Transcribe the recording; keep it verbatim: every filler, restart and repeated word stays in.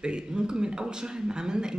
ممكن من أول شهر إحنا عملنا.